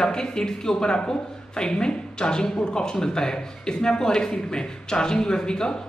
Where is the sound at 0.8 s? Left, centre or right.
Left.